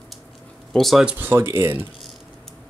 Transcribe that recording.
Both sides plug in.